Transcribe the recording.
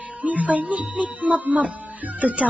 มีไฟนิกๆ มับๆ ตุ๊เจ้า